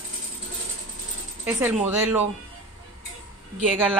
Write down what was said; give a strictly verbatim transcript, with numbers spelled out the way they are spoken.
Es el modelo llega la.